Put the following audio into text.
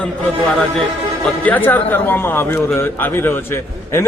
તંત્ર દ્વારા જે અત્યાચાર કરવામાં આવી રહ્યો છે એને.